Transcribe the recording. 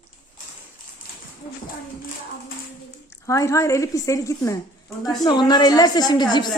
Hayır hayır, eli pis, eli gitme. Gitme, onlar ellerse şimdi cips.